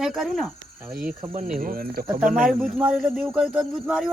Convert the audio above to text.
નહીં કર્યું ને? હવે એ ખબર નહીં હો. તો એને તો ખબર નહીં. તમારી બૂથ મારી એટલે દેવ કર્યું તો જ બૂથ માર્યું.